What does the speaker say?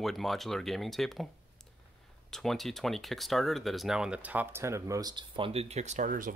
Wood modular gaming table, 2020 Kickstarter that is now in the top 10 of most funded Kickstarters of